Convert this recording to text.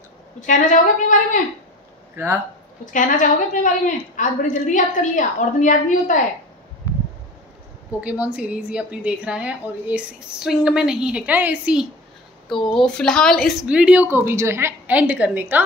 कुछ कहना चाहोगे अपने बारे में? क्या? कुछ कहना चाहोगे अपने बारे में? आज बड़ी जल्दी याद कर लिया, और दिन याद नहीं होता है। पोकेमॉन सीरीज ये अपनी देख रहा है और ये स्विंग में नहीं है क्या एसी? तो फिलहाल इस वीडियो को भी जो है एंड करने का।